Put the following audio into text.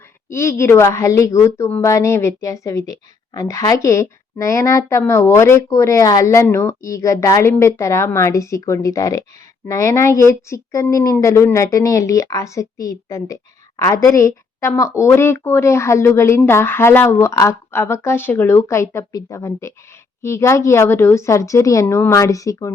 ಈಗಿರುವ ಹಲ್ಲಿಗೂ ತುಂಬಾನೇ ವ್ಯತ್ಯಾಸವಿದೆ. ಅಂದಹಾಗೆ ನಯನ ತಮ್ಮ ಓರೆಕೋರೆ ಹಲ್ಲನ್ನು ಈಗ ದಾಳಿಂಬೆ ಥರ ಮಾಡಿಸಿಕೊಂಡಿದ್ದಾರೆ. ನಯನಾಗೆ ಚಿಕ್ಕಂದಿನಿಂದಲೂ ನಟನೆಯಲ್ಲಿ ಆಸಕ್ತಿ ಇತ್ತಂತೆ. ಆದರೆ ತಮ್ಮ ಓರೆಕೋರೆ ಹಲ್ಲುಗಳಿಂದ ಹಲವು ಅವಕಾಶಗಳು ಕೈತಪ್ಪಿದ್ದವಂತೆ. ಹೀಗಾಗಿ ಅವರು ಸರ್ಜರಿಯನ್ನು ಮಾಡಿಸಿಕೊಂಡರು.